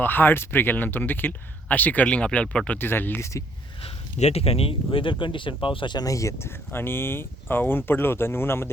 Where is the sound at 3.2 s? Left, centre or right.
Left.